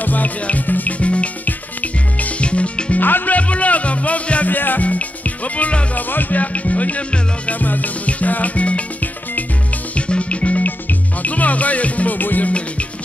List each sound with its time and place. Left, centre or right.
0.0 s music: left
3.0 s music: left
3.3 s music: left
4.6 s music: left
4.8 s music: left
5.9 s music: left
10.6 s music: left